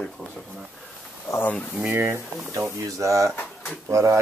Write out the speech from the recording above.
Close up on that. Mirror, don't use that. But